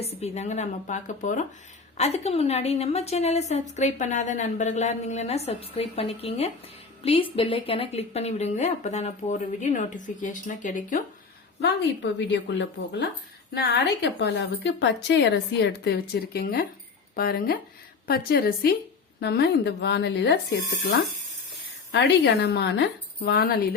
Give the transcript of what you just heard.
Recipe தாங்க நம்ம பார்க்க போறோம். அதுக்கு முன்னாடி நம்ம சேனலை சப்ஸ்கிரைப் பண்ணாத நண்பர்களா இருந்தீங்கன்னா சப்ஸ்கிரைப் பண்ணிக்கிங்க. ப்ளீஸ் பெல் ஐக்கானை கிளிக் பண்ணி விடுங்க. அப்பதான் நான் போற வீடியோ நோட்டிபிகேஷனா கிடைக்கும். வாங்க இப்போ வீடியோக்குள்ள போகலாம். நான் அரை கப் அளவுக்கு பச்சை அரிசி எடுத்து வச்சிருக்கேங்க. பாருங்க, பச்சை அரிசி நம்ம இந்த வானலியில சேர்த்துக்கலாம். அடிகனமான வானலியில.